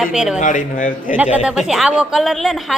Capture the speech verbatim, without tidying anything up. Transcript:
પહેરવા. સાડીનું એવું થઈ જાય. નકર તો પછી આવો કલર લે ને.